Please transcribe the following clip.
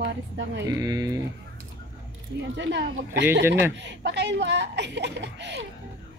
Waris da ngayon. Sige, dyan na. Sige, dyan na. Pakain mo ah.